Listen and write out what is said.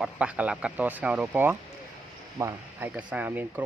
អត់ប៉ះកលាប់កាត់តស្ងោរពណ៌បាទឯកសារមានគ្រប់។